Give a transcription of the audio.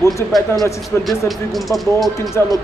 Bondye bay talan sispann desann figi w, m pap ba w okenn dyalòg.